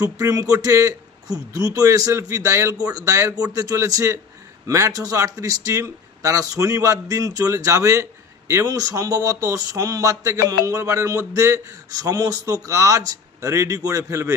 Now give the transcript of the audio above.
Supreme কোর্টে খুব দ্রুত এসএলপি দায়ের করতে চলেছে ম্যাট 638 টিম। তারা শনিবার দিন চলে যাবে এবং সম্ভবত সোমবার থেকে মঙ্গলবারের মধ্যে সমস্ত কাজ রেডি করে ফেলবে।